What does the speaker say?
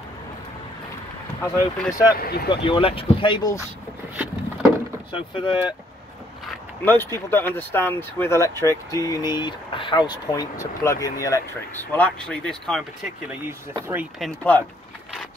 As I open this up, you've got your electrical cables. So for the most people don't understand with electric, do you need a house point to plug in the electrics? Well, actually this car in particular uses a 3-pin plug.